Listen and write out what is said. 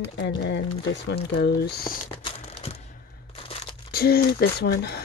And then this one goes to this one.